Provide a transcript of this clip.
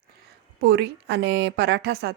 પૂરી અને પરાઠા સાથે.